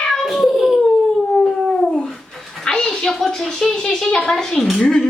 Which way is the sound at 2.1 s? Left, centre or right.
Centre.